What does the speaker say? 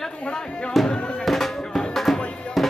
توں کھڑا ایتھے آؤنا تیرے موٹر سائیکل ایتھے آؤنا۔